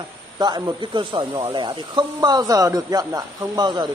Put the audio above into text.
Tại một cái cơ sở nhỏ lẻ thì không bao giờ được nhận ạ, không bao giờ được.